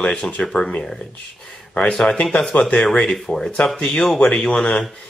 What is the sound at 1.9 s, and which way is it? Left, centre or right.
Speech, centre.